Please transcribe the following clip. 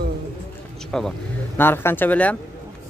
Qo'chqor. Narxi qancha bo'lyapti?